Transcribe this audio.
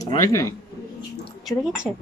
আমার এখানে চলে গেছে।